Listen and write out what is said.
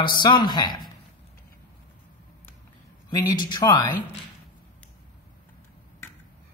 Some have. We need to try.